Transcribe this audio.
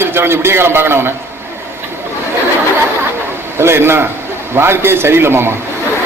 விடிய காலம் பார்க்கணும் அவனை. இல்லை என்ன வாழ்க்கையே சரியில்லை மாமா.